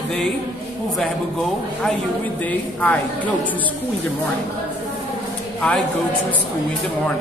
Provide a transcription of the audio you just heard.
They, o verbo go, I, you, we, they, I go to school in the morning. I go to school in the morning.